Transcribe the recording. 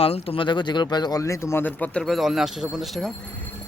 মাল তোমরা দেখো, যেগুলো প্রাইস অনলি তোমাদের প্রত্যেকের প্রাইস অনলি 850 টাকা।